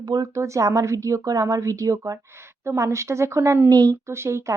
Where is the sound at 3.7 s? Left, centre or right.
Right.